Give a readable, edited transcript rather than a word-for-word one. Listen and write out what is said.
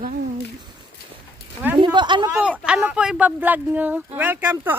Ano po iba-vlog nyo? Welcome to